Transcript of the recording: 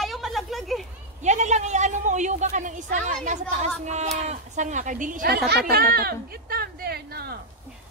Ayaw malaglag eh. Yan na lang, i-ano mo, uyuga ka ng isa nga, nasa taas nga sanga, kay dili siya Ta, ta, ta, ta, ta, ta. Get down there now.